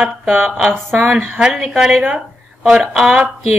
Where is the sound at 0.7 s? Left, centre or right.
Centre.